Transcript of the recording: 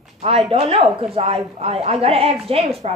I don't know, cause I gotta ask James probably.